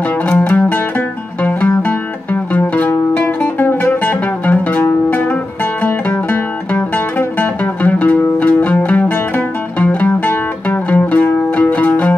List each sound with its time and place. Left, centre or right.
0.3 s music: left